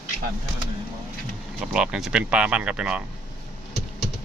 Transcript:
ปั่นให้มันหน่อย รอบๆนี่จะเป็นปลามันครับพี่น้อง